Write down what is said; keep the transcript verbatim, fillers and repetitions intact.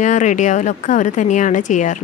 റെഡിയാവലൊക്കെ അവർ തന്നെയാണ് ചെയ്യാറ്.